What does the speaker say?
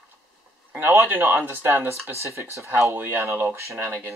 Now, I do not understand the specifics of how all the analog shenanigans